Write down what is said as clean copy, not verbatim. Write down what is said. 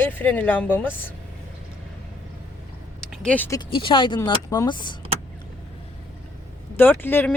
El freni lambamız. Geçtik iç aydınlatmamız. Dörtlülerimiz.